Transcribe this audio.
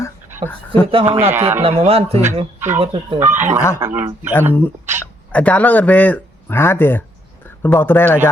ซื้อแต่ของอาทิตย์ละเมื่อวานซื้ออยู่ ซื้อเบิดทุกตัว อ่ะ อันอาจารย์เราเอิ้นไปหาติ มันบอกตัวใดล่ะอาจารย์